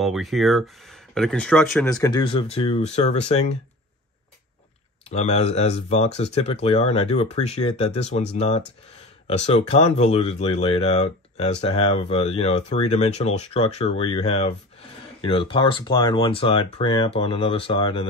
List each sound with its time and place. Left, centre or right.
0.0 s speech: centre; by 3.5 s left
5.1 s speech: left